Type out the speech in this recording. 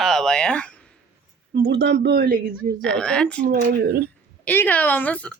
Arabaya. Buradan böyle gideceğiz zaten. Evet. Bunu alıyorum. İlk arabamız.